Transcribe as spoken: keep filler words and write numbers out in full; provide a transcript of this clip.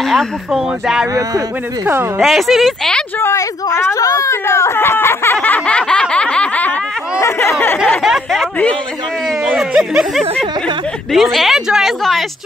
Apple phones die real quick when it's cold. Hey, see these Androids going strong though. These, these Androids going strong.